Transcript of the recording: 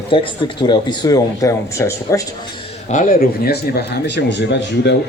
Teksty, które opisują tę przeszłość, ale również nie wahamy się używać źródeł.